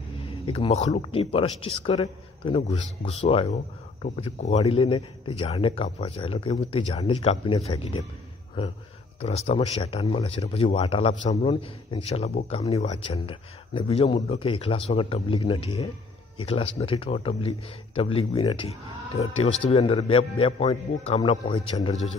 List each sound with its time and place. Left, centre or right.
0.3 s speech: left
9.2 s speech: left